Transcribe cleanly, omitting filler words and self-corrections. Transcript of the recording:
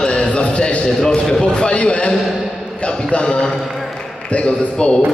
Ale za wcześnie troszkę pochwaliłem kapitana tego zespołu.